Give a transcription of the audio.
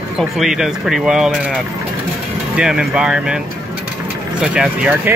Hopefully it does pretty well in a dim environment, such as the arcade.